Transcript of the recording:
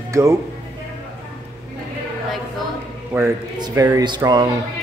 Goat? Like goat? Where it's very strong.